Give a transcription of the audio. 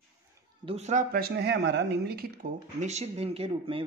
दूसरा प्रश्न है हमारा, निम्नलिखित को मिश्रित भिन्न के रूप में।